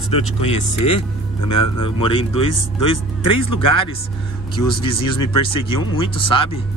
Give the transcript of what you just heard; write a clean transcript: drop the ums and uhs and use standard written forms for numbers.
Antes de eu te conhecer, eu morei em três lugares que os vizinhos me perseguiam muito, sabe?